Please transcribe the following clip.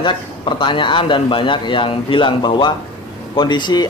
Banyak pertanyaan dan banyak yang bilang bahwa kondisi